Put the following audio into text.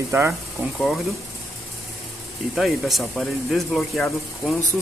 Tá? Concordo. E tá aí, pessoal, aparelho desbloqueado com sucesso.